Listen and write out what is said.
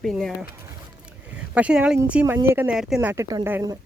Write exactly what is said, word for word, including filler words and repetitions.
പിന്നെ പക്ഷേ ഞങ്ങൾ ഇഞ്ചി മഞ്ഞയൊക്കെ നേരത്തെ നട്ടിട്ടുണ്ടായിരുന്നു.